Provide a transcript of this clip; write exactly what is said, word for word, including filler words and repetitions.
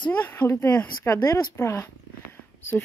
Cima, ali tem as cadeiras pra você.